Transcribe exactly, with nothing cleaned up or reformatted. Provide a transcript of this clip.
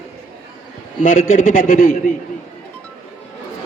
നറുക്കെടുപ്പ് പദ്ധതി.